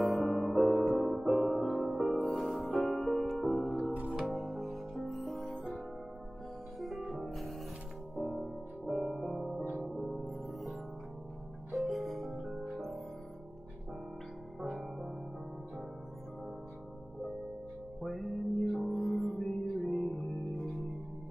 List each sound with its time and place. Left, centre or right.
0.0 s music: centre
3.4 s music: centre
4.3 s music: centre
5.5 s music: centre
6.8 s music: centre
9.6 s music: centre
9.8 s music: centre
14.6 s music: centre
18.0 s music: centre